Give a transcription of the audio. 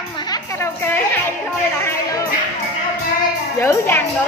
Mà hát karaoke hay thôi là hay luôn. Dữ dằn.